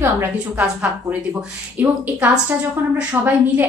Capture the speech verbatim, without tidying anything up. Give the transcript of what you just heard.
আমরা কিছু কাজ ভাগ করে দিব। এবং এই কাজটা যখন আমরা সবাই মিলে।